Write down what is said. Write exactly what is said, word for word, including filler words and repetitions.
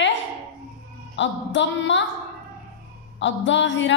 الضمة الظاهرة.